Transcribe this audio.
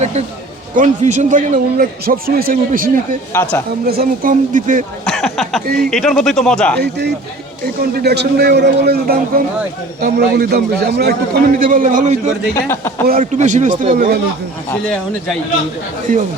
একটা কনফিউশন থাকে না, ওনারা সবসময় চাইবো বেশি নিতে, আমরা চাইবো কম দিতে। এটার মধ্যেই তো মজা। এই কন্ট্রাডিকশনটাই, ওরা বলে যে দাম কম, আমরা বলি দাম বেশি। আমরা একটু কমে নিতে পারলে ভালো হইতো, ওরা একটু বেশি বেচতে পারলে ভালো হইতো। এই অবস্থা।